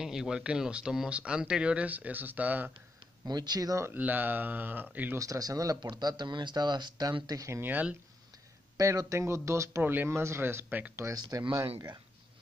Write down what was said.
Igual que en los tomos anteriores, eso está muy chido. La ilustración de la portada también está bastante genial. Pero tengo dos problemas respecto a este manga.